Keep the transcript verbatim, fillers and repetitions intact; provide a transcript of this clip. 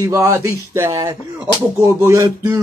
Az Isten! A pokolból jöttünk!